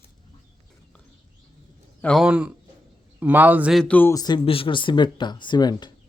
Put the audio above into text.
এখন মাল যেহেতু বিশেষ করে সিমেন্ট।